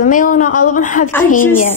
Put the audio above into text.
Male, not all of them have cane yet.